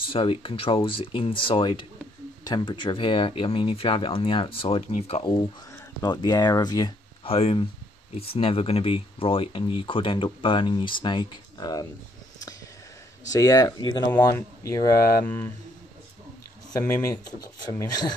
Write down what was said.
So it controls the inside temperature of here. I mean, if you have it on the outside and you've got all like the air of your home, it's never going to be right, and you could end up burning your snake. So yeah, you're going to want your thermometer.